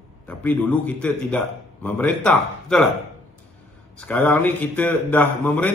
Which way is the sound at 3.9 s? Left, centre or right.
Centre.